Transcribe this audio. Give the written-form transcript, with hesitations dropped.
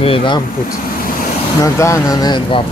Jedan put na dan, a ne dva.